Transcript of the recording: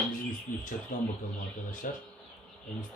Bizim üstündeki çatıdan bakalım arkadaşlar. Ön üst.